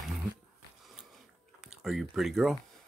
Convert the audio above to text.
Are you a pretty girl?